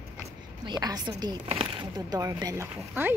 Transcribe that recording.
May aso dito. Magdo-doorbell ako. Ay,